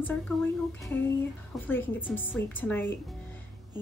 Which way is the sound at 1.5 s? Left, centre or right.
Centre.